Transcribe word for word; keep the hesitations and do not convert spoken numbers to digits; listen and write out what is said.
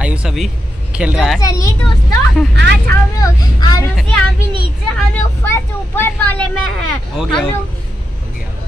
आयुष अभी खेल रहा है। चलिए दोस्तों, आज हम लोग आरुषि अभी नीचे, हम लोग फर्स्ट ऊपर वाले में हैं। हो गया, हो गया।